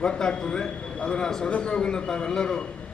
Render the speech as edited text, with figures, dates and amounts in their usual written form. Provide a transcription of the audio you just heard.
ಗೊತ್ತಾಗ್ತದೆ. ಅದನ್ನು ಸದುಪಯೋಗವನ್ನು ತಾವೆಲ್ಲರೂ.